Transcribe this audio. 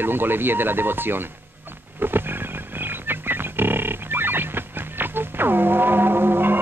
Lungo le vie della devozione.